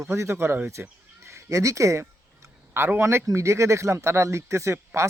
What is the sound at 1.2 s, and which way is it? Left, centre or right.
Speech, right.